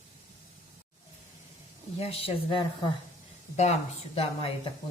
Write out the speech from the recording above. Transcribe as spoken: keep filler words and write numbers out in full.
Я ще зверху дам сюди, маю таку.